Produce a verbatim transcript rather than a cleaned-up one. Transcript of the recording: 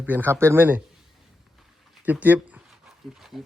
เปลี่ยนครับเป็นไหมนี่ จิบจิบ จิบจิบ.